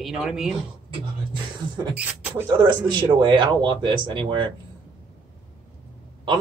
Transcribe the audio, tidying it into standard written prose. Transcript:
You know what I mean? Oh, God. Can we throw the rest of this shit away? I don't want this anywhere. I'm